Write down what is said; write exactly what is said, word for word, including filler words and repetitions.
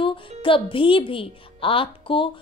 कभी भी आपको।